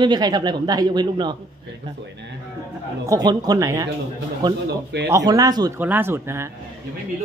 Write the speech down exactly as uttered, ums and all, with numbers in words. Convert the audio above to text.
ไม่มีใครทำอะไรผมได้ยกเว้นลูกน้อง เฟซก็สวยนะ คนคนคนไหนฮะ ก็ลงก็ลง คน ก็ลงเฟซ อ๋อคนล่าสุดคนล่าสุดนะฮะ ยังไม่มี